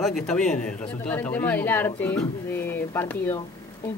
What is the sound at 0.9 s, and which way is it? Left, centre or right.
Speech, centre.